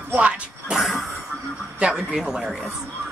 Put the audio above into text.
What? That would be hilarious.